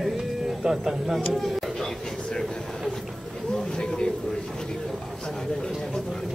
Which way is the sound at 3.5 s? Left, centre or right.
Left.